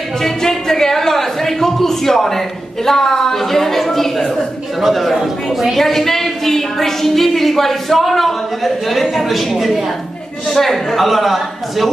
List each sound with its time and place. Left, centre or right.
0.2 s speech: centre
4.8 s a woman's voice: centre
5.8 s a woman's voice: centre
10.5 s a woman's voice: centre